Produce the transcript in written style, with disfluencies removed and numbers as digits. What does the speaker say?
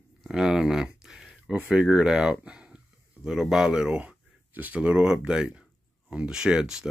I don't know. We'll figure it out little by little. Just a little update on the shed stuff.